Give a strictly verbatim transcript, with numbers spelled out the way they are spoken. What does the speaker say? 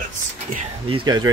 Let's see. These guys right